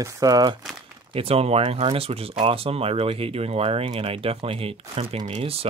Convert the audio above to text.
With its own wiring harness, which is awesome. I really hate doing wiring, and I definitely hate crimping these.